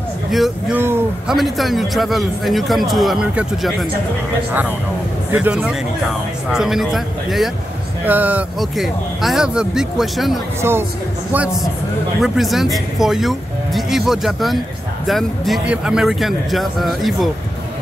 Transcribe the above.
You, how many times you travel and you come to America to Japan? I don't know. You don't know? Too many times. So many times? Yeah. Okay. I have a big question. So, what represents for you the Evo Japan than the American Evo?